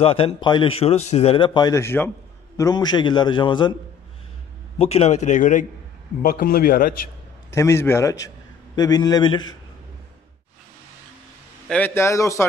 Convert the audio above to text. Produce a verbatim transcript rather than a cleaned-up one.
Zaten paylaşıyoruz. Sizlere de paylaşacağım. Durum bu şekilde aracımızın. Bu kilometreye göre bakımlı bir araç, temiz bir araç ve binilebilir. Evet değerli dostlar.